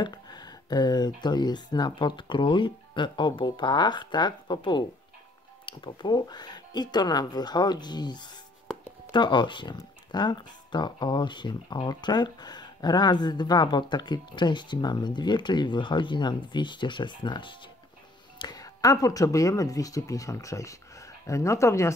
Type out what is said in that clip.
To jest na podkrój obu pach, tak, po pół. Po pół. I to nam wychodzi 108, tak, 108 oczek razy 2, bo takie części mamy dwie, czyli wychodzi nam 216. A potrzebujemy 256. No to wniosek.